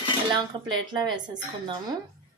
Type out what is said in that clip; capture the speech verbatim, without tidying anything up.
ఇలా ఒక ప్లేట్లో వేసేసుకుందాము.